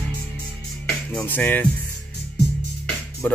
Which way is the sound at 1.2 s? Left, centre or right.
Left.